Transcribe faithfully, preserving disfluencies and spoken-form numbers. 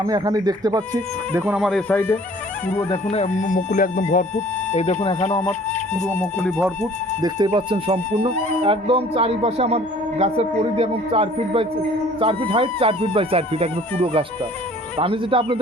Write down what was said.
আমি এখানে দেখতে পাচ্ছি, দেখুন আমার এ সাইডে পুরো দেখুন মুকুলি একদম ভরপুর। এই দেখুন এখানেও আমার পুরো মুকুলি ভরপুর, দেখতেই পাচ্ছেন সম্পূর্ণ একদম চারিপাশে আমার গাছের পরিধি এখন চার ফিট বাই চার ফিট হাইট, চার ফিট বাই চার ফিট একদম পুরো গাছটা। তা আমি যেটা আপনাদের।